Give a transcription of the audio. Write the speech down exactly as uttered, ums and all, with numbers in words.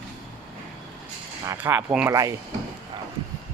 หาค่าพวงมาลัย